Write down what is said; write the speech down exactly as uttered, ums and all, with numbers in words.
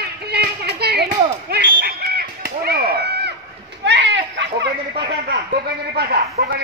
Kena pantai. Mundur. Mundur. Boganya dipasang, Kang. Boganya dipasang. Boganya.